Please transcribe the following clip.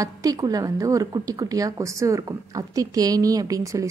அத்திக்குள்ளே வந்து ஒரு குட்டி குட்டியாக கொசு இருக்கும், அத்தி தேனி அப்படின்னு சொல்லி.